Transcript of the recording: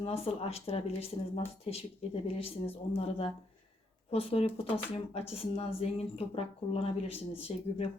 Nasıl açtırabilirsiniz, nasıl teşvik edebilirsiniz onları da fosfor ve potasyum açısından zengin toprak kullanabilirsiniz. Gübre.